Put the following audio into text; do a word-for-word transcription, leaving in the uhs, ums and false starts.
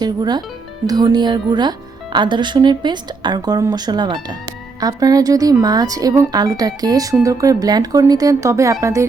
গুঁড়া, ধনিয়ার গুঁড়া, আদা রসুনের পেস্ট আর গরম মশলা বাটা। আপনারা যদি মাছ এবং আলুটাকে সুন্দর করে ব্লেন্ড করে নিতেন, তবে আপনাদের।